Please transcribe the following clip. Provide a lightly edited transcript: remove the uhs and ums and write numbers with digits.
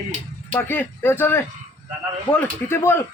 बाकी हे चल रे, बोल इथे बोल.